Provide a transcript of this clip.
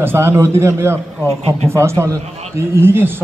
Altså, der er noget, det der med at komme på førsteholdet, det er ikke.